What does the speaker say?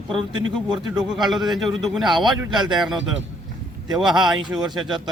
प्रवृत्तींनी खूप वरती डोकं काढलं होतं, त्यांच्या विरुद्ध कोणी आवाज उचलायला तयार नव्हतं. तेव्हा हा 80 वर्षाचा.